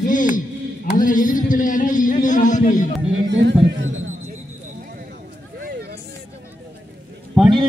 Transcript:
அதனை எதிர்த்து விளையாட இந்தியன் ஆர்மி 12-10.